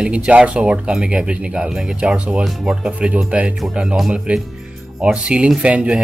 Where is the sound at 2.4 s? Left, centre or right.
Centre.